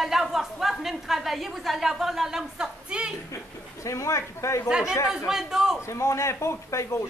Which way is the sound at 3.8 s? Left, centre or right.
Left.